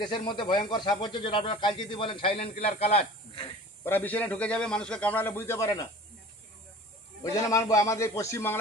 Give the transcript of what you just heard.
দেশের মধ্যে ভয়ঙ্কর সাপ হচ্ছে যেটা আপনারা কালচিতি বলেন, সাইলেন্ট কিলার কালার। ওরা বিছানে ঢুকে যাবে, মানুষকে কামড়ালে বুঝতে পারে না। ওই জন্য মানবো আমাদের পশ্চিমবাংলা।